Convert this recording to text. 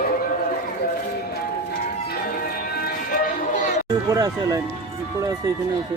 উপরে আছে লাইন, উপরে আছে, এখানে আছে।